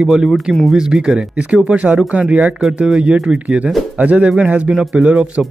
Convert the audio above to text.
बॉलीवुड की मूवीज भी करें। इसके ऊपर शाहरुख खान रिएक्ट करते हुए ये ट्वीट किए थे, Ajay Devgn has been a pillar of support।